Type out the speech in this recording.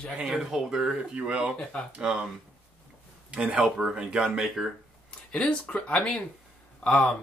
Hand holder, if you will. Yeah. And helper and gun maker. It is. I mean,